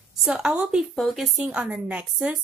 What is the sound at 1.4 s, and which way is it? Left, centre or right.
Speech, right.